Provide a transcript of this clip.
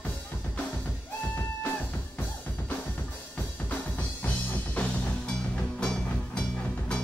(no speech)